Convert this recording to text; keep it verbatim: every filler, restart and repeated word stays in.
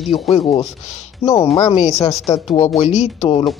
Videojuegos. No mames, hasta tu abuelito lo